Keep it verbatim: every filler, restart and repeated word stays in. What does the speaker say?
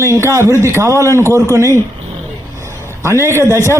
ఇంకా అభివృద్ధి కావాలని కోరుకుని అనేక దశాబ్దాలు.